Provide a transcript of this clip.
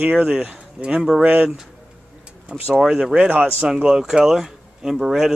Here, the Ember Red, I'm sorry, the Red Hot Sunglo color. Ember Red